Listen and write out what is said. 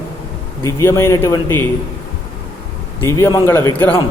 దివ్యమైనటువంటి దివ్యమంగళ విగ్రహం.